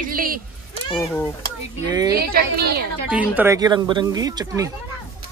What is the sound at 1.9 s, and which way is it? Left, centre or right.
Speech, centre.